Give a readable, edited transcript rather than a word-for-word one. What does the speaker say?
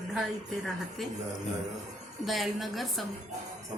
इथे राहते, दयालनगर.